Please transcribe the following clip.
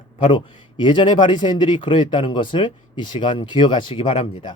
바로 예전의 바리새인들이 그러했다는 것을 이 시간 기억하시기 바랍니다.